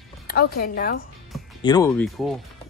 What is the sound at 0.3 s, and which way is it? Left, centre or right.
Speech, left.